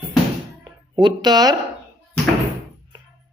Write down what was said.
उत्तर.